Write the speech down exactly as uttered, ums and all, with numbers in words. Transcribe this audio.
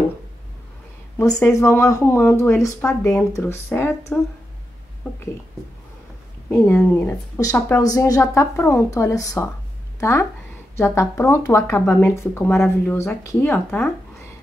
Vocês vão arrumando eles pra dentro, certo? Ok. Meninas, meninas, o chapéuzinho já tá pronto, olha só, tá? Já tá pronto, o acabamento ficou maravilhoso aqui, ó, tá?